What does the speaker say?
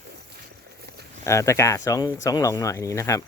ตะกร้าสองหล่องหน่อยนี้นะครับ